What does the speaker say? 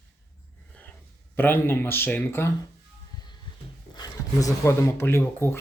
Пральна машинка. Ми заходимо по ліву кухню.